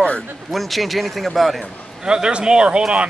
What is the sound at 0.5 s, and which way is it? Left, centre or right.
A woman's voice, centre.